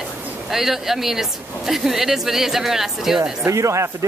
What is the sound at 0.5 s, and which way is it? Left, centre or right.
A woman's voice, centre.